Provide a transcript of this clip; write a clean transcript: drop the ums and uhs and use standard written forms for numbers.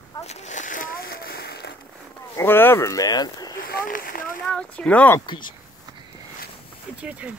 I'll give it small. Whatever, man. Could you go in the snow now? It's your No. It's your turn.